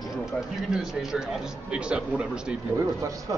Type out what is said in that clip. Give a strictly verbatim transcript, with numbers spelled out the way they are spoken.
Real fast. You can do the stage sharing. I'll just accept whatever stage we go to.